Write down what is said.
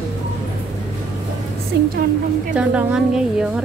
Sing contong ke. Contongan kayak iya.